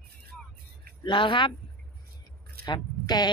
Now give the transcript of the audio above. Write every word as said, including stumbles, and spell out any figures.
เหรอครับ ครับแก